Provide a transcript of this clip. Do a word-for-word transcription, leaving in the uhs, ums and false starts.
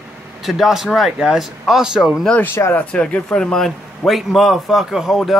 To Dawson Wright, guys. Also, another shout out to a good friend of mine. Wait, motherfucker, hold up.